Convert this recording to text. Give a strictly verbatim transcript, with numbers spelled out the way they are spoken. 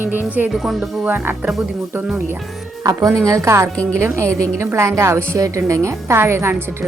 Maintain ചെയ്ത് കൊണ്ടുപോകാൻ അത്ര ബുദ്ധിമുട്ടൊന്നുമില്ല. അപ്പോൾ നിങ്ങൾക്ക് ആർക്കെങ്കിലും ഏതെങ്കിലും പ്ലാന്റ് ആവശ്യമായിട്ടുണ്ടെങ്കിൽ താഴെ കാണിച്ചിട്ടുള്ള